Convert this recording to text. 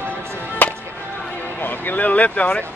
Come on, get a little lift on it.